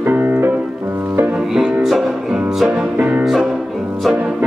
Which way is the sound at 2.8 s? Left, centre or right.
Right.